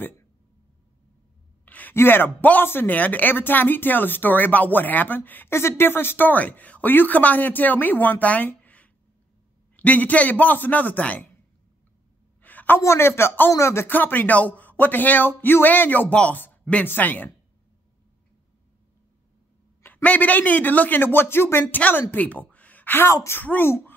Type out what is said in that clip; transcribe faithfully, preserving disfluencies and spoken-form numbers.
it. You had a boss in there that every time he tells a story about what happened, it's a different story. Well, you come out here and tell me one thing, then you tell your boss another thing. I wonder if the owner of the company know what the hell you and your boss been saying. Maybe they need to look into what you've been telling people. How true